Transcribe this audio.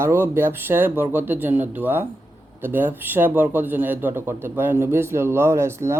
আরও ব্যবসায় বরকতের জন্য দোয়া। তো ব্যবসায় বরকতের জন্য এই দোয়াটা করতে পারেন। নবী সাল্লাল্লাহু আলাইহি ওয়াসাল্লাম।